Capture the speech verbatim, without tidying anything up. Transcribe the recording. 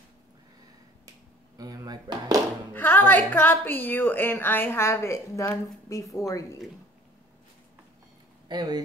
And my grass was How I better. copy you and I have it done before you. Anyways.